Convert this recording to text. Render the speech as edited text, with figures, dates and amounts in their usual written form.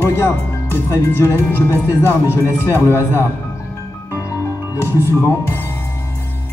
Regarde, et très vite je baisse les armes et je laisse faire le hasard. Et le plus souvent,